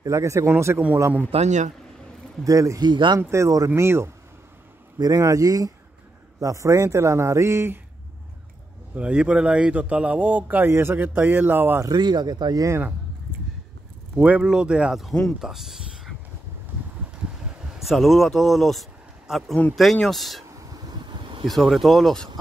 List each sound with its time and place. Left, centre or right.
0.0 s a man's voice: right
0.5 s speech: right
2.4 s a man's voice: right
2.8 s speech: right
3.2 s a man's voice: right
4.9 s speech: right
5.2 s a man's voice: right
8.9 s speech: centre
11.9 s speech: right
14.1 s speech: centre
15.4 s a sound: centre
17.7 s speech: centre
20.4 s a sound: right
21.5 s speech: centre